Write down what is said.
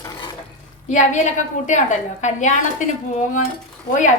ഈ അവിയലൊക്കെ കൂട്ടിയുണ്ടല്ലോ കല്യാണത്തിന് പോയി.